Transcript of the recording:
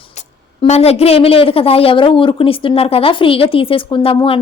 మన దగ్గర ఏమీ లేదు కదా, ఎవరో ఊరుకుని ఇస్తున్నారు కదా, ఫ్రీగా తీసేసుకుందాము.